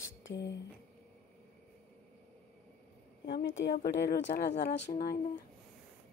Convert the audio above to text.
して、やめて、破れる。ザラザラしないで。